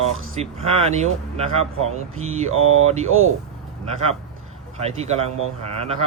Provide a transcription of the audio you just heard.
อก 15 นิ้วนะครับของ P Audio นะครับ ใครที่กำลังมองหานะครับ